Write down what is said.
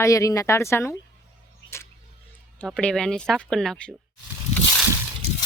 નાળિયેરીના તાળસાનું. તો આપણે હવે આને સાફ કરી નાખશું.